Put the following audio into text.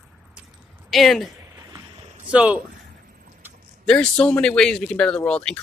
And so there's so many ways we can better the world, and